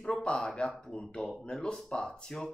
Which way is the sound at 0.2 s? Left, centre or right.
Left.